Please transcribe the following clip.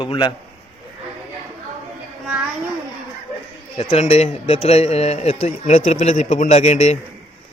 ഉണ്ടാ? മാങ്ങ, മുന്തിരി. എത്ര ഉണ്ട് ഇത്? എത്ര, നിങ്ങൾ എത്ര പിന്നെ സിപ്പപ്പ് ഉണ്ടാക്കേണ്ടത്?